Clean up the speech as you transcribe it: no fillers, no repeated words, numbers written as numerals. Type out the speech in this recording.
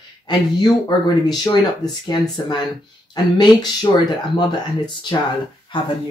And you are going to be showing up this Cancer man and make sure that a mother and its child have a new